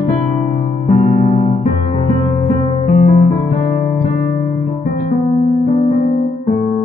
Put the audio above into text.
(no speech)